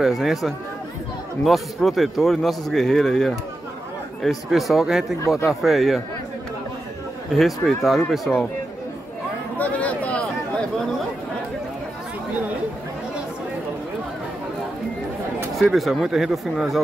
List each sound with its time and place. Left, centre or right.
0.0 s speech: centre
7.3 s speech: centre
9.6 s a sound: centre
15.5 s speech: centre